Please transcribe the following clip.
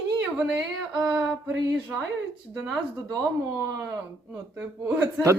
Ні, вони переїжджають до нас додому. Ну, типу, це. Та.